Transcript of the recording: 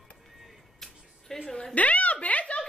Damn, bitch.